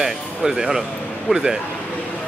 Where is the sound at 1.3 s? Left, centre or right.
Centre.